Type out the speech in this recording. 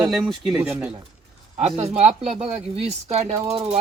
लय मुश्किल आहे त्यांना. आताच मग आपला बघा की 20 कांड्यावर.